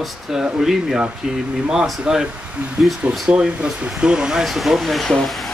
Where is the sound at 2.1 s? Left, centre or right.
Centre.